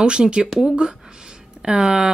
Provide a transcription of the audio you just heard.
Наушники UGG.